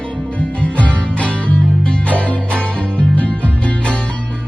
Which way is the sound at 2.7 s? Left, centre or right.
Left.